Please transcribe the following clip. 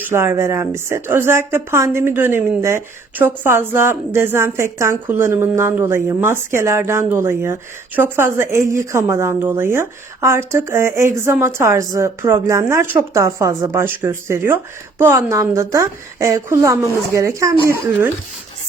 Veren bir set. Özellikle pandemi döneminde çok fazla dezenfektan kullanımından dolayı, maskelerden dolayı, çok fazla el yıkamadan dolayı artık egzama tarzı problemler çok daha fazla baş gösteriyor. Bu anlamda da kullanmamız gereken bir ürün.